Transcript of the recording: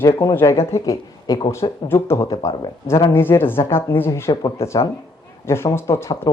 যে কোনো জায়গা থেকে এই কোর্সে যুক্ত হতে পারবেন। যারা নিজের যাকাত নিজে হিসেব করতে চান, যে সমস্ত ছাত্র।